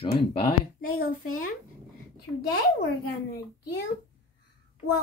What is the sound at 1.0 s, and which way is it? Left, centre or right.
Speech, left.